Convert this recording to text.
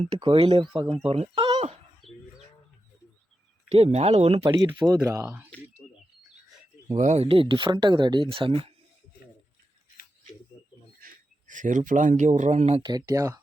கோயிலே பார்க்க போகிறோங்க. டேய், மேலே ஒன்றும் படிக்கிட்டு போகுதுடா. வா, டேய், டிஃப்ரெண்ட்டாக இருக்குதுடா. டேய், இந்த சாமி செருப்புலாம் அங்கேயே விட்றான்னா கேட்டியா?